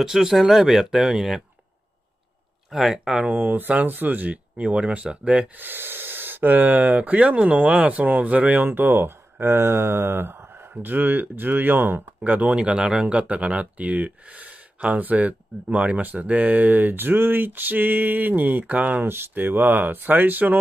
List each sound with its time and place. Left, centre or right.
0.0 s speech: centre
2.7 s speech: centre; by 20.5 s right